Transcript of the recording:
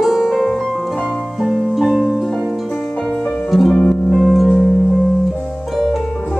(no speech)